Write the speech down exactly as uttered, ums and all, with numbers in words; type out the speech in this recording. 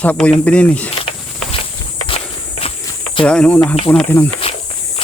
Po yung pininis. Kaya inuunahan po natin ang